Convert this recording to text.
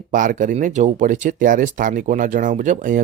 પાર કરીને જવું પડે છે. ત્યારે સ્થાનિકોના જણાવ્યા મુજબ અહીંયા